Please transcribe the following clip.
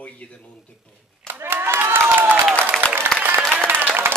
Moglie de Montebove.